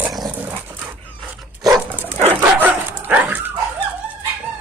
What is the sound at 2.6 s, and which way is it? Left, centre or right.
Dog, right.